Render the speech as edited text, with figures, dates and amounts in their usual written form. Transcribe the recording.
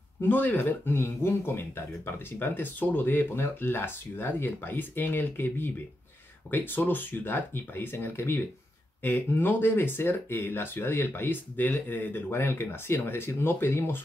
No debe haber ningún comentario. El participante solo debe poner la ciudad y el país en el que vive. ¿Ok? Solo ciudad y país en el que vive. No debe ser la ciudad y el país del lugar en el que nacieron. Es decir, no pedimos